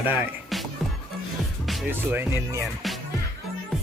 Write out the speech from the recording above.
ได้ สวยๆ เนียนๆ